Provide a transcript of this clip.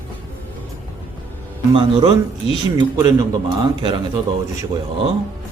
마늘은 26g 정도만 계량해서 넣어주시고요.